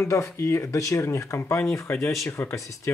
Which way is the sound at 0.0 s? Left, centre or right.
Left.